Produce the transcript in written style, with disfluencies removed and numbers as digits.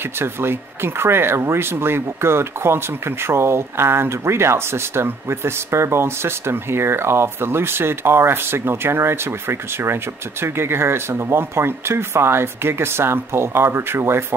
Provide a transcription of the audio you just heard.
Consecutively, can create a reasonably good quantum control and readout system with this barebone system here of the Lucid RF signal generator with frequency range up to 2 GHz and the 1.25 gigasample arbitrary waveform